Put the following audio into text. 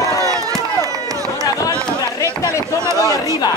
Ahora dos alturas, recta al estómago y arriba.